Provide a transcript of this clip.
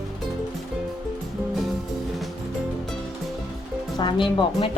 สามีบอกไม่